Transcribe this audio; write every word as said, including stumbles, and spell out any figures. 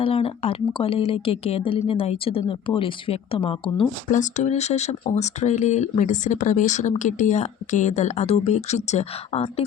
ാണ് അരുംകൊലയിലേക്ക് കേദലിനെ നയിച്ചതെന്ന് പോലീസ് വ്യക്തമാക്കുന്നു. പ്ലസ് ടുവിന് ശേഷം ഓസ്ട്രേലിയയിൽ മെഡിസിന് പ്രവേശനം കിട്ടിയ കേദൽ അത് ഉപേക്ഷിച്ച്. ആർട്ടി.